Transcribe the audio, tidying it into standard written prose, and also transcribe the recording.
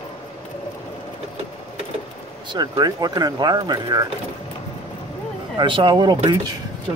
It's a great looking environment here. Really is. I saw a little beach just